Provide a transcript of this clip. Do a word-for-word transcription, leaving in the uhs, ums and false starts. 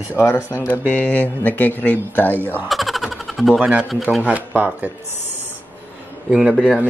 Oras ng gabi, nagke-crave tayo. Subukan natin tong Hot Pockets. Yung nabili namin.